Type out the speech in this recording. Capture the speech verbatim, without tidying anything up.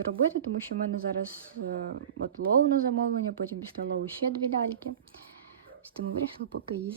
Робити, тому що в мене зараз е, от лоу на замовлення, потім після лоу ще дві ляльки. Ось тому вирішила поки їх.